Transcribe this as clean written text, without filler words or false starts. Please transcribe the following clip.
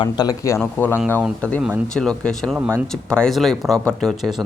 పంటలకి అనుకూలంగా ఉంటుంది. మంచి లొకేషన్లో మంచి ప్రైస్లో ఈ ప్రాపర్టీ వచ్చేసి.